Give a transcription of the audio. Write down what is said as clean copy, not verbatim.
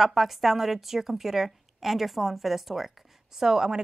Dropbox downloaded to your computer and your phone for this to work. So I'm going to